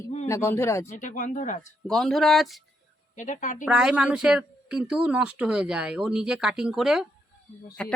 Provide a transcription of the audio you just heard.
না গন্ধরাজ? এটা গন্ধরাজ। গন্ধরাজ। এটা কাটিং প্রায় মানুষের কিন্তু নষ্ট হয়ে যায়, ও নিজে কাটিং করে একটা।